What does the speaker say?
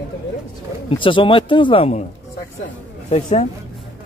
Necha so'm aytdingizlar buni? 80. 80?